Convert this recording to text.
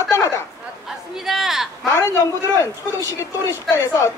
마땅하다. 맞습니다. 많은 연구들은 초등시기 또래 집단에서.